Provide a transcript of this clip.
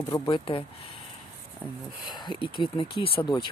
Обробити і квітники, і садочки.